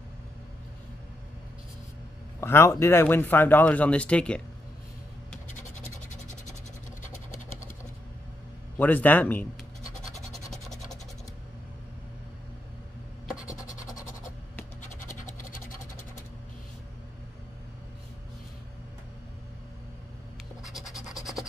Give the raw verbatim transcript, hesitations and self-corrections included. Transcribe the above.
How did I win five dollars on this ticket? What does that mean?